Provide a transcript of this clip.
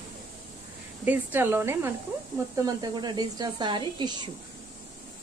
డిజిటల్లోనే మనకు మొత్తం అంతా కూడా digital sorry tissue.